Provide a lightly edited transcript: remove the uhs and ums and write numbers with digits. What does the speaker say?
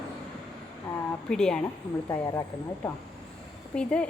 പിടിയാണ് നമ്മൾ തയ്യാറാക്കുന്നത് കേട്ടോ. അപ്പോൾ ഇത്